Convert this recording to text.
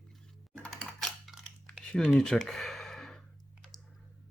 Silniczek.